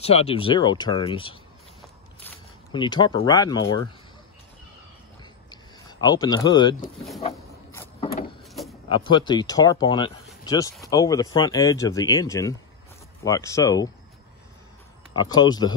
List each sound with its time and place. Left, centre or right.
0.0 s speech: left
2.7 s speech: centre
5.5 s a sound: centre
8.8 s speech: centre
15.1 s speech: centre